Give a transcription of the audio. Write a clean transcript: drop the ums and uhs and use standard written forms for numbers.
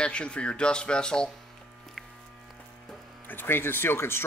Connection for your dust vessel. It's painted steel construction.